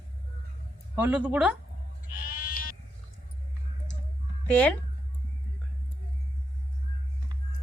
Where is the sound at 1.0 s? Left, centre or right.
Centre.